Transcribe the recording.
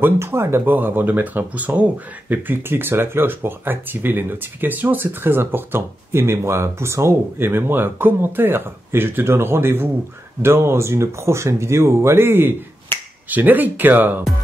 Abonne-toi d'abord avant de mettre un pouce en haut et puis clique sur la cloche pour activer les notifications, c'est très important. Et mets-moi un pouce en haut et mets-moi un commentaire. Et je te donne rendez-vous dans une prochaine vidéo. Allez, générique!